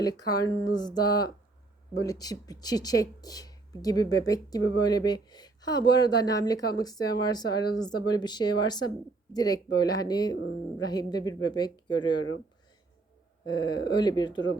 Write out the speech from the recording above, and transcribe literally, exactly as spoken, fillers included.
Karnınızda böyle çiçek gibi, bebek gibi böyle bir, ha bu arada hani hamile kalmak isteyen varsa aranızda böyle bir şey varsa direkt böyle hani rahimde bir bebek görüyorum. Ee, öyle bir durum.